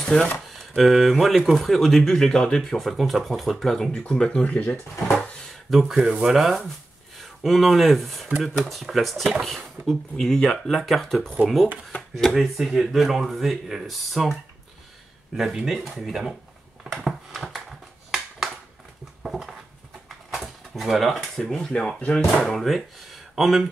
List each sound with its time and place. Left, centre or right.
0.0 s speech: centre
0.5 s speech: centre
2.9 s speech: centre
4.2 s speech: centre
4.5 s speech: left
5.7 s speech: centre
5.9 s speech: centre
6.3 s speech: centre
15.3 s speech: centre
17.0 s a sound: centre
19.2 s dishes: centre
20.3 s a sound: centre
21.4 s speech: centre